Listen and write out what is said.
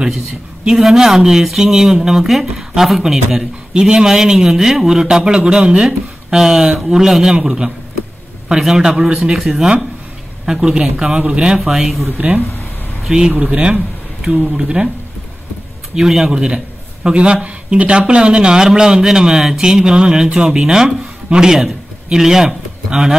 கிடைச்சிச்சு. இது வந்து அந்த ஸ்ட்ரிங்கையும் வந்து நமக்கு அஃபெக்ட் பண்ணியிருக்காரு. இதே மாதிரி நீங்கள் வந்து ஒரு டப்பில் கூட வந்து உள்ளே வந்து நம்ம கொடுக்கலாம். ஃபார் எக்ஸாம்பிள் டப்பிளோட சின்டெக்ஸ் இதுதான். நான் கொடுக்குறேன், கமா கொடுக்குறேன், 5 கொடுக்குறேன், 3 கொடுக்குறேன், 2 கொடுக்குறேன், இப்படி நான் கொடுத்துட்டேன். ஓகேவா? இந்த டப்பில் வந்து நார்மலாக வந்து நம்ம சேஞ்ச் பண்ணணும்னு நினச்சோம் அப்படின்னா முடியாது இல்லையா? ஆனால்